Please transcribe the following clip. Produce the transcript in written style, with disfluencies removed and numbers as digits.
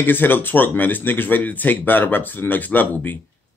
Niggas hit up Twork, man. This nigga's ready to take battle rap to the next level, B.